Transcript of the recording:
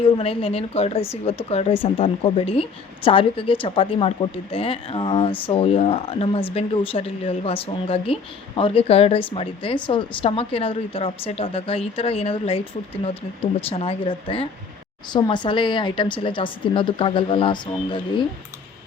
ಇವ್ರ ಮನೇಲಿ ನೆನ್ನೆನೂ curd rice, ಇವತ್ತು ಕರ್ಡ್ ರೈಸ್ ಅಂತ ಅನ್ಕೋಬೇಡಿ. ಚಾರ್ವಿಕಗೆ ಚಪಾತಿ ಮಾಡಿಕೊಟ್ಟಿದ್ದೆ. ಸೊ ನಮ್ಮ ಹಸ್ಬೆಂಡ್ಗೆ ಹುಷಾರಿರ್ಲಿಲ್ವಾ, ಸೊ ಹಂಗಾಗಿ ಅವ್ರಿಗೆ ಕರ್ಡ್ ರೈಸ್ ಮಾಡಿದ್ದೆ. ಸೊ ಸ್ಟಮಕ್ ಏನಾದರೂ ಈ ಥರ ಅಪ್ಸೆಟ್ ಆದಾಗ ಈ ಥರ ಏನಾದರೂ ಲೈಟ್ ಫುಡ್ ತಿನ್ನೋದ್ರಿಂದ ತುಂಬ ಚೆನ್ನಾಗಿರುತ್ತೆ. ಸೊ ಮಸಾಲೆ ಐಟಮ್ಸ್ ಎಲ್ಲ ಜಾಸ್ತಿ ತಿನ್ನೋದಕ್ಕಾಗಲ್ವಲ್ಲ, ಸೊ ಹಂಗಾಗಿ.